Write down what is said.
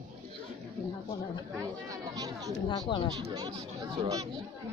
警察过来了，警察过来。 That's all right.